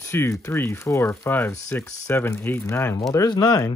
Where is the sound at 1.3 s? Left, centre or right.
Left.